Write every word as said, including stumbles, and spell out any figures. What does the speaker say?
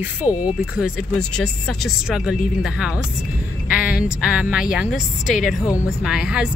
Before, because it was just such a struggle leaving the house, and uh, my youngest stayed at home with my husband.